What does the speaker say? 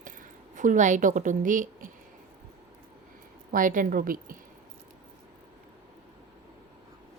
Full white ఒకటి ఉంది, white and ruby.